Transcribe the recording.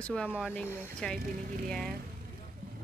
सुबह मॉर्निंग में चाय पीने के लिए आए हैं।